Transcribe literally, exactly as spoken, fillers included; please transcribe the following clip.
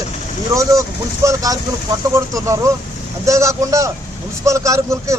ఈరోజు మున్సిపల్ కార్మికులు పొట్టగొడుతున్నారు. అంతేకాకుండా మున్సిపల్ కార్మికులకి.